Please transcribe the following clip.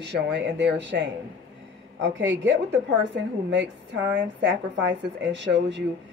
Showing, and they're ashamed. Okay, get with the person who makes time, sacrifices, and shows you